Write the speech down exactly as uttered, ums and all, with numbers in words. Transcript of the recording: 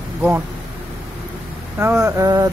Gone. Now uh,